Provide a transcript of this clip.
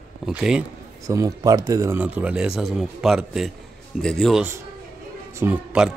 ¿Ok? Somos parte de la naturaleza, somos parte de Dios, somos parte.